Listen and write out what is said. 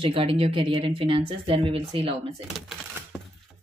Regarding your career and finances. Then we will see love message.